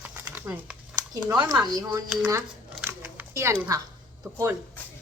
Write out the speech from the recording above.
นี่กลิ่นร้อยมากยี่ห้อนี้นะ เทียนค่ะ ทุกคน